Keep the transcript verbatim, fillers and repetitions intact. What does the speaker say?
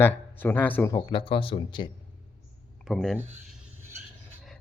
นะศูนย์ห้า ศูนย์หก แล้วก็ ศูนย์เจ็ด ผมเน้น